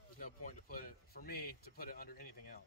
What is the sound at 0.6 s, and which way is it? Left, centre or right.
Speech, left.